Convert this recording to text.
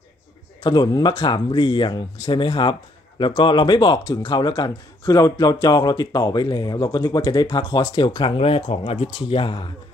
ถนนมะขามเรียงใช่ไหมครับ แล้วก็เราไม่บอกถึงเขาแล้วกัน คือเราจองเราติดต่อไว้แล้ว เราก็นึกว่าจะได้พักโฮสเทลครั้งแรกของอยุธยา